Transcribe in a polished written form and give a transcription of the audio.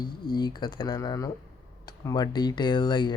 ಈ ಕಥೆನ ನಾನು ತುಂಬ ಡೀಟೇಲಾಗಿ.